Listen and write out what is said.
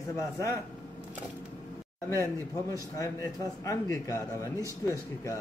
Wasser. Dann werden die Pommesstreifen etwas angegart, aber nicht durchgegart.